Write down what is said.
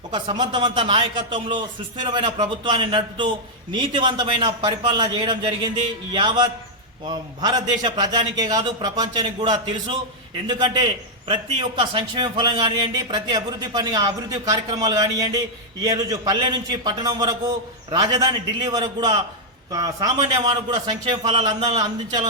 ఒక సమర్థవంత నాయకత్వంలో సుస్థిరమైన ప్రభుత్వాన్ని నడుపుతూ నీతివంతమైన పరిపాలన చేయడం జరిగింది. యావత్ భారతదేశ ప్రజానికే కాదు, ప్రపంచానికి కూడా తెలుసు. ఎందుకంటే ప్రతి ఒక్క సంక్షేమ ఫలం కానివ్వండి, ప్రతి అభివృద్ధి పని, అభివృద్ధి కార్యక్రమాలు కానివ్వండి, ఈ రోజు పల్లె నుంచి పట్టణం వరకు, రాజధాని ఢిల్లీ వరకు కూడా సామాన్య మానవుకు కూడా సంక్షేమ ఫలాలు అందించాలని.